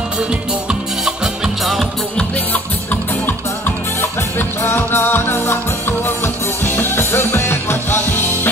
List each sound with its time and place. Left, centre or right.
0.3 s music: centre
1.6 s music: centre
2.3 s music: left
4.0 s music: left